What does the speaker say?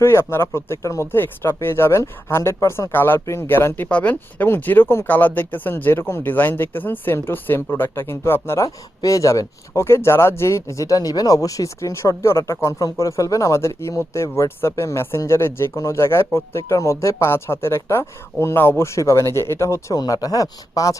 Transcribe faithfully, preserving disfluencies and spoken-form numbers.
আপনারা প্রত্যেকটার মধ্যে এক্সট্রা পেয়ে যাবেন। Hundred percent colour print guarantee পাবেন এবং যেরকম কালার দেখতেছেন, যেরকম ডিজাইন দেখতেছেন, same to same প্রোডাক্টটা কিন্তু আপনারা পেয়ে যাবেন। ওকে, যারা যেই যেটা নেবেন অবশ্যই স্ক্রিনশট দিয়ে অর্ডারটা কনফার্ম করে ফেলবেন। আমাদের ইমোতে, হোয়াটসঅ্যাপে, মেসেঞ্জারে, যে কোনো জায়গায় প্রত্যেকটার মধ্যে পাঁচ হাতের একটা ওড়না অবশ্যই পাবেন। এই যে এটা হচ্ছে ওড়নাটা, হ্যাঁ, পাঁচ।